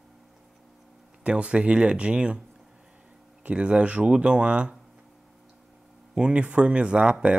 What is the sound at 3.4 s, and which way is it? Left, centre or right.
Speech, right.